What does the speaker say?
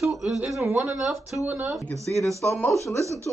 Two isn't one enough? Two enough? You can see it in slow motion. Listen to